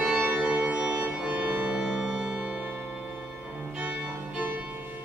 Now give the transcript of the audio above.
(no speech)